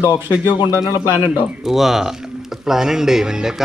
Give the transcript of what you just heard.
Dog ഷോയ്ക്കോ കൊണ്ടുപോകാനുള്ള plan ഉണ്ടോ? ഉവ്വാ, plan ഉണ്ട്. ഇവന്റെ.